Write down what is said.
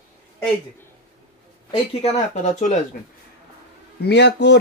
এই যে এই ঠিকানায় আপনারা চলে আসবেন, মিয়াকো।